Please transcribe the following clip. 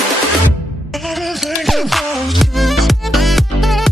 I've been thinking about you.